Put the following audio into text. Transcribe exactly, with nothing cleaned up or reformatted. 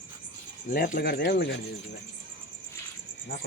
લેપ લગાડ દે, એમ લગાડી દીધું.